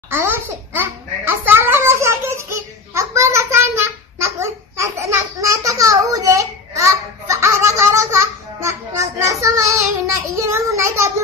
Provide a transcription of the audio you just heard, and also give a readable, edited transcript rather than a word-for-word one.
Asalamu Shakishki, nakupenda sana. Nataka uje haraka haraka. Nasoma na jina langu naitwa.